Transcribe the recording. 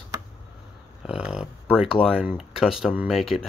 Brake line custom make it